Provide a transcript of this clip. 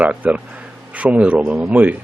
Характер. Що ми зробимо? Ми